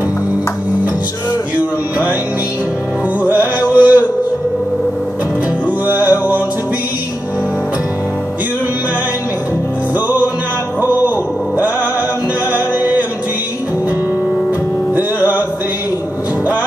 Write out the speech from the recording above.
You remind me who I was, who I want to be. You remind me, though not whole, I'm not empty. There are things I